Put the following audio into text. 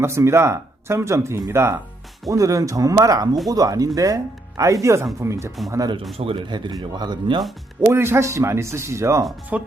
반갑습니다. 철물점T입니다. 오늘은 정말 아무것도 아닌데 아이디어 상품인 제품 하나를 좀 소개를 해드리려고 하거든요. 오일 샤시 많이 쓰시죠?